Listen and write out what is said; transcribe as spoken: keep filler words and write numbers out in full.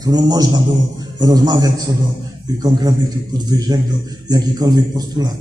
Którą można było rozmawiać co do konkretnych tych podwyżek, do jakichkolwiek postulatów.